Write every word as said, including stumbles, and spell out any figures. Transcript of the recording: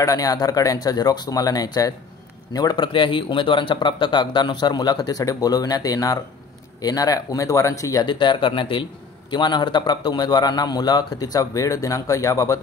आणि आधार कार्ड यांच्या झेरॉक्स तुम्हाला न्यायच्या आहेत. निवड प्रक्रिया ही उमेदवारांच्या प्राप्त कागदानुसार मुलाखतीसाठी बोलविण्यात येणार येणाऱ्या उमेदवारांची यादी तयार करण्यात येईल. किमान अर्हता प्राप्त उमेदवारांना मुलाखतीचा वेळ, दिनांक याबाबत.